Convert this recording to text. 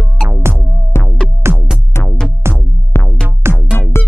(no speech)